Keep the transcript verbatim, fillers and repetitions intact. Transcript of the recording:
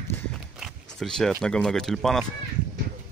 Встречают много-много тюльпанов.